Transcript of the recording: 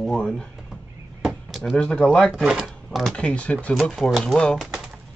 One. And there's the Galactic case hit to look for as well.